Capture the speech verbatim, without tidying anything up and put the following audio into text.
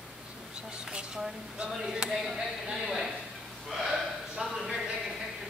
So chest was hiding. Somebody here taking pictures anyway. What? Someone here taking pictures.